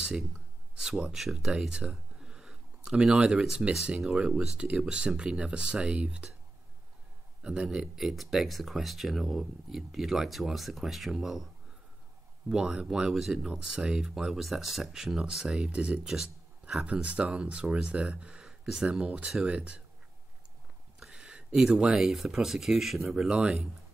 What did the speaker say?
Missing swatch of data. I mean, either it's missing or it was simply never saved. And then it begs the question, or you'd like to ask the question, well, why? Why was it not saved? Why was that section not saved? Is it just happenstance, or is there more to it? Either way, if the prosecution are relying